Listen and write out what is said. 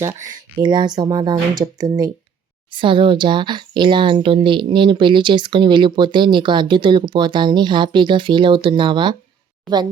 ఇలా సమాధానం చెప్తుంది. సరోజ ఇలా అంటుంది, నేను పెళ్లి చేసుకుని వెళ్ళిపోతే నీకు అడ్డు తొలగిపోతానని హ్యాపీగా ఫీల్ అవుతున్నావా? ఇవన్నీ.